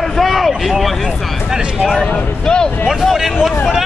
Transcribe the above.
That is horrible. Go. 1 foot in, 1 foot out.